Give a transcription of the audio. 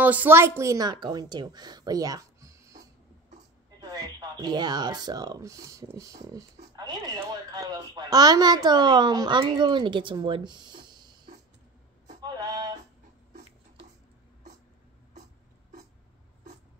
Most likely not going to, but yeah. It's a very small chance. Yeah, so. I don't even know where Carlos went. I'm at the, I'm going to get some wood. Hola.